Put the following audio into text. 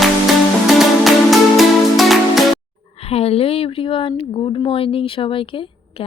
Hello everyone, good morning সবাইকে।